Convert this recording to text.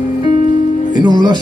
E non lasciare.